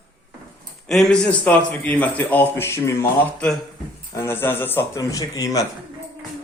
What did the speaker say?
Evimizin start və qiyməti 62 min manatdır. Yəni nəzərinizə çatdırmışıq qiymət.